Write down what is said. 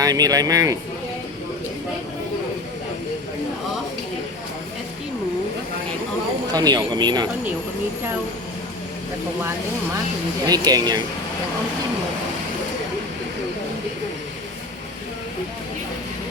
มีอะไรมั่ง อ๋อ แกงขี้หมูกับแกงอ่อม ข้าวเหนียวก็มีเนาะ ข้าวเหนียวก็มีเจ้า แต่ของหวานยังบ่มาถึง นี่แกงหยัง แกงอ่อมขี้หมู